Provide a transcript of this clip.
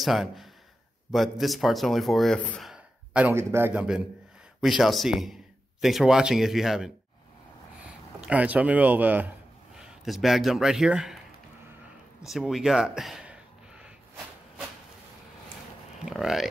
Time. But this part's only for if I don't get the bag dump in. We shall see. Thanks for watching if you haven't. All right, so I'm in the middle of this bag dump right here. Let's see what we got. All right.